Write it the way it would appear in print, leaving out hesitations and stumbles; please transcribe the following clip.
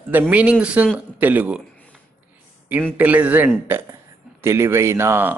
The meanings in Telugu. Intelligent, తెలివైన.